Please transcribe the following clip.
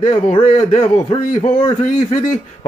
Devil, Red Devil, 3, 4, 350.